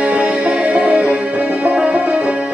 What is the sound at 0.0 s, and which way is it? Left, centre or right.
Music, right.